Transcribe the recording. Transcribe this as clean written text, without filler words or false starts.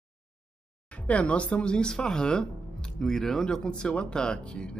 Nós estamos em Isfahan, no Irã, onde aconteceu o ataque.